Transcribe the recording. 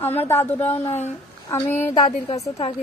আমার দাদুরাও নাই, আমি দাদির কাছে থাকি।